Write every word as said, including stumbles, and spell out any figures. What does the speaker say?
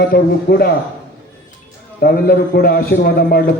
ಅವ್ರಿಗೂ ಕೂಡ ತಾವೆಲ್ಲರೂ ಕೂಡ ಆಶೀರ್ವಾದ ಮಾಡಲು.